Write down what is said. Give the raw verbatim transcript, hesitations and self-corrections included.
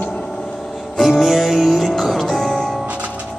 I miei ricordi.